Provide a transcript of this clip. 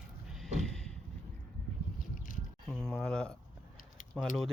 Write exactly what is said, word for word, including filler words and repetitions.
Mga, mga lodi.